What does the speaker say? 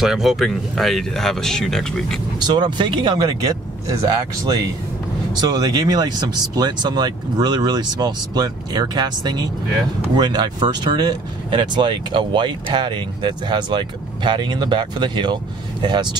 So I'm hoping I have a shoe next week. So what I'm thinking I'm gonna get is actually, so they gave me like some splint, some like really, really small splint aircast thingy. Yeah. When I first heard it, and it's like a white padding that has like padding in the back for the heel. It has